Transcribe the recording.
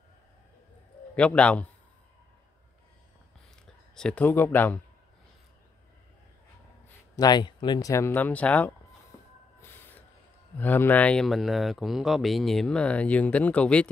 Gốc đồng, xịt thuốc gốc đồng. Đây, Linh Sam 86. Hôm nay mình cũng có bị nhiễm dương tính Covid.